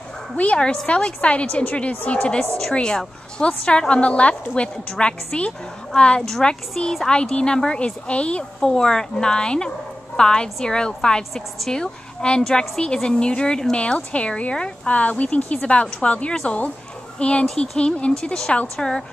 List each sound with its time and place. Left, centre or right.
0.4 s a woman's voice: left; by 7.1 s centre
7.1 s a woman's voice: centre